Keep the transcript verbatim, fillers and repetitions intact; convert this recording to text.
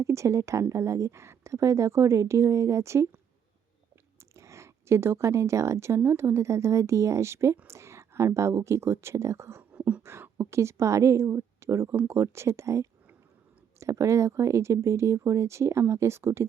কি ছেলে ঠান্ডা লাগে। তারপরে দেখো রেডি হয়ে গেছি যে দোকানে যাওয়ার জন্য, তোমাদের দাদাভাই দিয়ে আসবে। আর বাবু কি করছে দেখো, ও কি পারে, ও ওরকম করছে তাই। তারপরে দেখো এই যে বেরিয়ে পড়েছি, আমাকে স্কুটি।